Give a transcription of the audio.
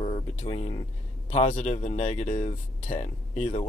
Between positive and negative 10, either way.